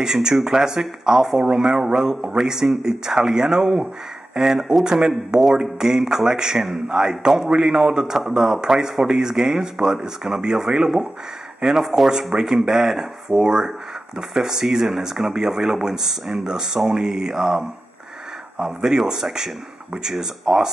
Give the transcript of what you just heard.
PlayStation 2 Classic, Alfa Romeo Racing Italiano, and Ultimate Board Game Collection. I don't really know the price for these games, but it's going to be available. And of course, Breaking Bad for the 5th season is going to be available in the Sony video section, which is awesome.